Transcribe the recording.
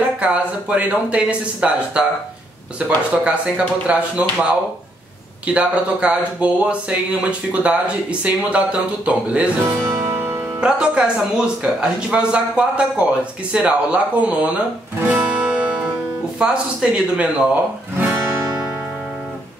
Casa, porém não tem necessidade, tá? Você pode tocar sem capotraste normal, que dá pra tocar de boa, sem nenhuma dificuldade e sem mudar tanto o tom, beleza? Pra tocar essa música, a gente vai usar quatro acordes, que será o Lá com nona, o Fá sustenido menor,